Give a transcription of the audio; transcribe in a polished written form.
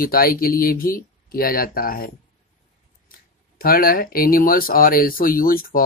जुताई के लिए भी किया जाता है। थर्ड है, animals are also used for।